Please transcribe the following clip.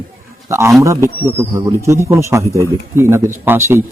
তা আমরা ব্যক্তিগতভাবে বলি, যদি কোনো সহৃদয় ব্যক্তি এনাদের পাশেই।